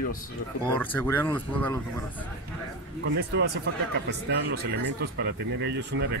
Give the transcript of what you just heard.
Por seguridad no les puedo dar los números. Con esto hace falta capacitar a los elementos para tener ellos una reacción.